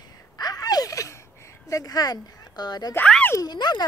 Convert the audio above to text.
Ay! Daghan. Oh, ay! Nana.